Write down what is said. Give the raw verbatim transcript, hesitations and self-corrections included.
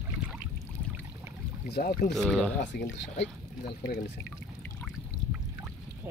জাল কিন্তু আছে, কিন্তু জাল পরে গেছে।